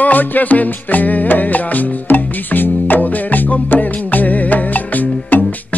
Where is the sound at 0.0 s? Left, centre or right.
Left.